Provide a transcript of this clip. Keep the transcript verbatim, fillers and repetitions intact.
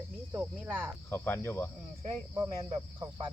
มีโชคมีลาภ เขาฟันอยู่บ่ อืมเคยบ่แม่นแบบเขาฝัน